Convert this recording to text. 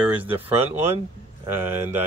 Here is the front one, and I